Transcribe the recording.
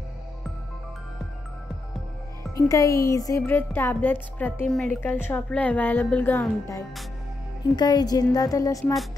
ఇంకా ఈ easy breath tablets ప్రతి మెడికల్ షాప్లో అవైలబుల్గా ఉంటాయి. ఇంకా ఈ జిందా తిలిస్మాత్.